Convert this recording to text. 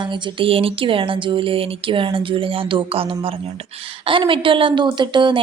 വാങ്ങിച്ചിട്ട് എനിക്ക് വേണം ചൂല്, എനിക്ക് വേണം ചൂല്, ഞാൻ തൂക്കാമെന്നും പറഞ്ഞുകൊണ്ട്. അങ്ങനെ മുറ്റമെല്ലാം തൂത്തിട്ട്.